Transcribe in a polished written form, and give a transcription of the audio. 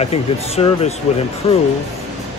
I think that service would improve.